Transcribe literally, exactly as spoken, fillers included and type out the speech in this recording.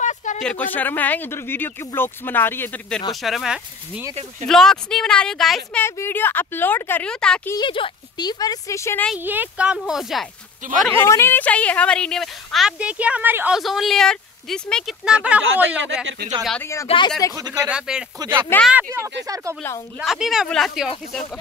तेरे को शर्म है? इधर वीडियो क्यों ब्लॉग्स बना रही है? इधर तेरे को शर्म है? नहीं है तेरे को? ब्लॉग्स नहीं बना रही हूँ गाइस, मैं वीडियो अपलोड कर रही हूँ ताकि ये जो डिफॉरेस्टेशन है ये कम हो जाए और होनी नहीं चाहिए हमारे इंडिया में। आप देखिए हमारी ओजोन लेयर जिसमें कितना बड़ा होल हो गया। गाइस खुद कर पेड़ खुद। मैं अभी ऑफिसर को बुलाऊंगी, अभी मैं बुलाती हूँ ऑफिसर को।